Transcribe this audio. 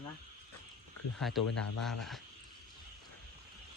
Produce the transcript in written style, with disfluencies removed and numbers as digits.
คือหายตัวไปนานมากละ